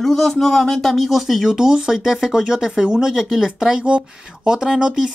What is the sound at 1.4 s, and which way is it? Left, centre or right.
Speech, centre.